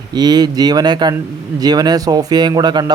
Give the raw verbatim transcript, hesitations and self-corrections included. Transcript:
ഈ ജീവനെ കൺ ജീവനെ സോഫിയയും കൂടെ കണ്ട.